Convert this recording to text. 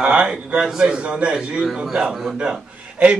All right, congratulations on that, G. No doubt, no doubt. Hey.